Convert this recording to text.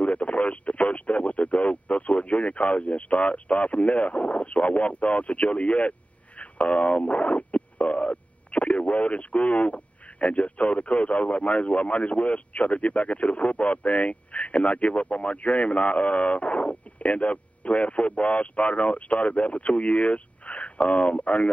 That the first step was to go to a junior college and start from there. So I walked on to Joliet, enrolled in school, and just told the coach, I was like, I might as well try to get back into the football thing and not give up on my dream. And I ended up playing football, started there for 2 years, earning